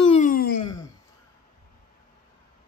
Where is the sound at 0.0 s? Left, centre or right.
Left.